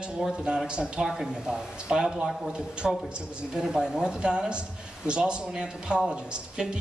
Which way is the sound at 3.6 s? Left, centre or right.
Centre.